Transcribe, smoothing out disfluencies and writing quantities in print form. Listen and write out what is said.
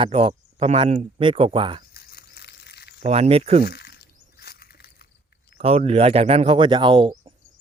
ตัดออกประมาณเมตรกว่าๆประมาณเมตรครึ่ง เขาเหลือจากนั้นเขาก็จะเอา